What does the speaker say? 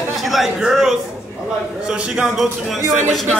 She like girls, so she gonna go through and say what she gonna.